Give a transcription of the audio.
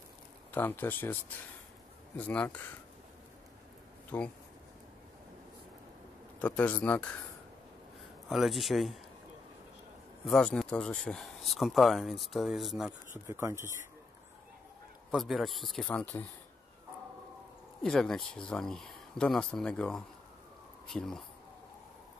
Tam też jest znak. Tu. To też znak. Ale dzisiaj ważne to, że się skąpałem, więc to jest znak, żeby kończyć. Pozbierać wszystkie fanty i żegnać się z wami do następnego filmu.